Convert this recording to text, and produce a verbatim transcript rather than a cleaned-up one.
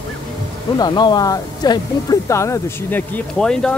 Lúc nào nó mà chạy bung plei ta nữa thì xin này kỹ khoai đó.